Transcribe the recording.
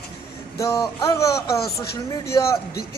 د هغه سوشل میډیا د.